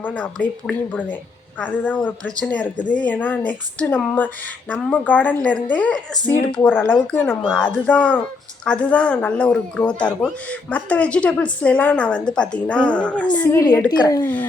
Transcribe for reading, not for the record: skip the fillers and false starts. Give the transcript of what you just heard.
நான் அப்படியே பிடுங்கி போடுவேன். அதுதான் ஒரு பிரச்சனையாக இருக்குது. ஏன்னா நெக்ஸ்ட்டு நம்ம கார்டன்லேருந்தே சீடு போடுற அளவுக்கு நம்ம அதுதான் நல்ல ஒரு க்ரோத்தாக இருக்கும். மற்ற வெஜிடபிள்ஸ்லாம் நான் வந்து பார்த்திங்கன்னா சீடு எடுக்கிறேன்.